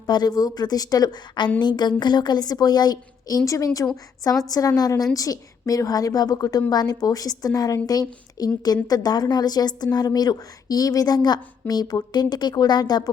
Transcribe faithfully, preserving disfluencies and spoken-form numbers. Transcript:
పరువు ప్రతిష్టలు అన్నీ గంగలో కలిసిపోయాయి. ఇంచుమించు సంవత్సరన్నర నుంచి మీరు హరిబాబు కుటుంబాన్ని పోషిస్తున్నారంటే ఇంకెంత దారుణాలు చేస్తున్నారు మీరు. ఈ విధంగా మీ పుట్టింటికి కూడా డబ్బు.